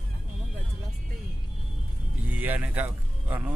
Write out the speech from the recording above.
Ngomong nggak jelas teh. Iya nek gak anu.